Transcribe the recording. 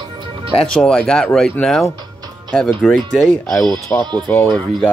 That's all I got right now. Have a great day. I will talk with all of you guys.